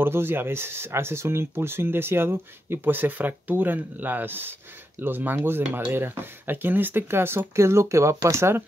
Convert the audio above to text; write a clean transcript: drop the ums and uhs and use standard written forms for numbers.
Y a veces haces un impulso indeseado y pues se fracturan los mangos de madera. Aquí en este caso, ¿qué es lo que va a pasar?